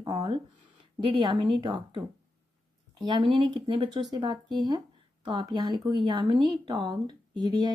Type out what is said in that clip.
All did Yamini talk to? Yamini ने कितने बच्चों से बात की है? तो आप यहाँ लिखोगे यामिनी टॉक्ड, EDI।